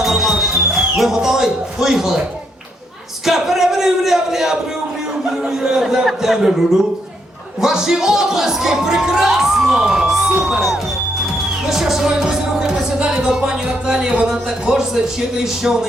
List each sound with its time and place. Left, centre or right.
0.0 s music: centre
3.2 s a sound: centre
5.5 s music: centre
10.5 s speech: centre
11.6 s music: centre